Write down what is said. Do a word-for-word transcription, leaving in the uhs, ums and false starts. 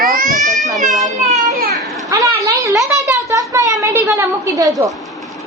ચશ્મા દેવા આવ્યા. અને આ લઈ લેતા જાઓ ચશ્મા, યા મેડિકલે મૂકી દેજો.